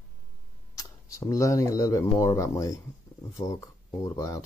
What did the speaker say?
So I'm learning a little bit more about my VOG audible out.